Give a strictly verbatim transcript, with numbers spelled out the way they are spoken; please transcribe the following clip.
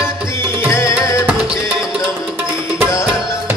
लगती है मुझे नम दीदा।